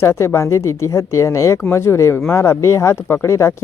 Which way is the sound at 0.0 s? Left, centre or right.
Left.